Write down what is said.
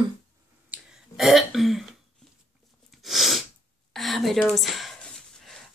Ah, my nose.